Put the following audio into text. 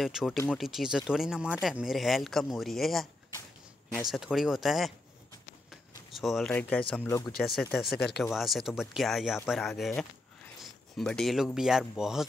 छोटी मोटी चीज़ें थोड़ी ना मार रहे हैं, मेरे हेल्थ कम हो रही है यार, ऐसा थोड़ी होता है। So all right guys, हम लोग जैसे तैसे करके वहाँ से तो बच के यहाँ पर आ गए हैं। बट ये लोग भी यार बहुत।